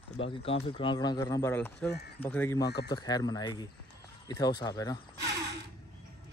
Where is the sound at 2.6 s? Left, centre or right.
Left.